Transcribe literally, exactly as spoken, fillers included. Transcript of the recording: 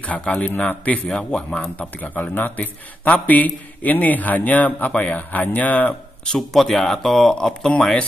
Tiga kali natif ya. Wah, mantap, tiga kali natif. Tapi ini hanya apa ya? Hanya support ya atau optimize.